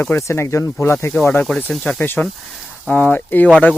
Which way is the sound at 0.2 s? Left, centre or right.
Left.